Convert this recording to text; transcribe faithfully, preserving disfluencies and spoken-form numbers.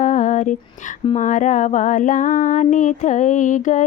મારા વાલાને થઈ ગઈ.